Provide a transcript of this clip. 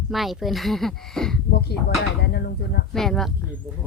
ไม้เพิ่น บ่ขีดบ่ได้ได้นะลุงจุนเนาะ แม่นบ่ ขีดบ่